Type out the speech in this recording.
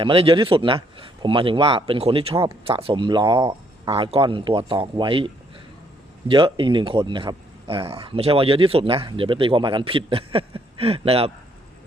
ไม่ได้เยอะที่สุดนะ ผมหมายถึงว่าเป็นคนที่ชอบสะสมล้ออาร์กอนตัวตอกไว้ เยอะอีกหนึ่งคนนะครับ ไม่ใช่ว่าเยอะที่สุดนะ เดี๋ยวไปตีความหมายกันผิด นะครับ